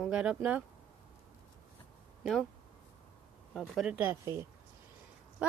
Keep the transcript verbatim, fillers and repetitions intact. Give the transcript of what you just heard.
Get up now? No? I'll put it there for you.